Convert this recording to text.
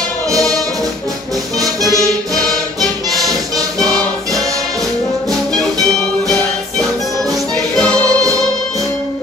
Picardinas formosas, que o coração suspirou.